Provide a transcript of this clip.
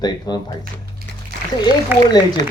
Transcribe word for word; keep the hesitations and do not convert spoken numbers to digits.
इथून पाहायचं. असं एक ओळ लिहायची.